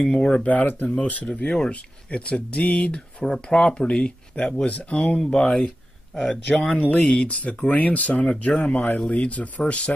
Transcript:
More about it than most of the viewers. It's a deed for a property that was owned by John Leeds, the grandson of Jeremiah Leeds, the first